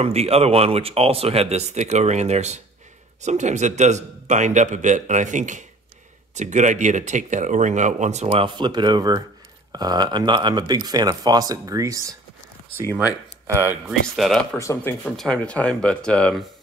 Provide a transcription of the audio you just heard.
From the other one, which also had this thick O-ring in there, sometimes it does bind up a bit, and I think it's a good idea to take that O-ring out once in a while, flip it over. I'm a big fan of faucet grease, so you might grease that up or something from time to time, but